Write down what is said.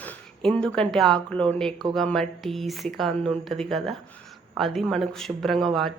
ఎందుకంటే ఆకులో ఉండే ఎక్కువగా మట్టి, ఇసుక అందు ఉంటుంది కదా, అది మనకు శుభ్రంగా వాష్.